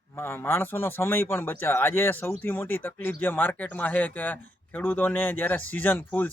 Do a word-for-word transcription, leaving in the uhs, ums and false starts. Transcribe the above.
માણસોનો સમય પણ બચાવે. આજે સૌથી મોટી તકલીફ જે માર્કેટમાં છે કે ખેડૂતોને જ્યારે સિઝન ફૂલ.